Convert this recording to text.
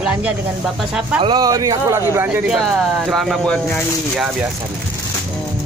Belanja dengan Bapak siapa? Halo, ini aku lagi belanja di celana buat nyanyi ya biasanya.